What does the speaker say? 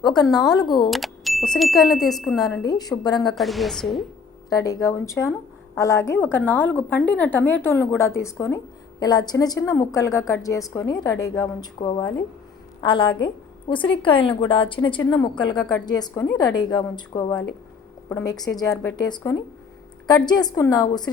ఒక 4 ఉసిరికాయలను తీసుకున్నానండి. శుభ్రంగా కడిగేసి రెడీగా ఉంచాను. అలాగే ఒక 4 పండిన టమాటోలను కూడా తీసుకొని ఇలా చిన్న చిన్న ముక్కలుగా కట్ చేసుకొని రెడీగా ఉంచుకోవాలి. అలాగే ఉసిరికాయలను కూడా చిన్న చిన్న ముక్కలుగా కట్ చేసుకొని రెడీగా ఉంచుకోవాలి. ఇప్పుడు మిక్సీ జార్ పెట్టేసుకొని కట్ చేసుకున్న ఉసిరి.